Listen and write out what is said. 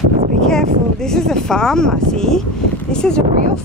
Be careful. This is a farm, Mussy. This is a real